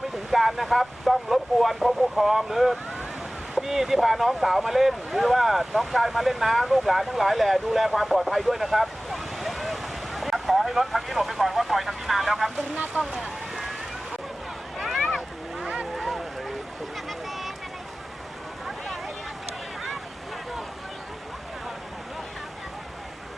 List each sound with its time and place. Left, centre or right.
0.3 s speech: centre
13.1 s boat: centre
14.8 s boat: centre
15.6 s boat: right
16.0 s a sound: centre
18.6 s a sound: centre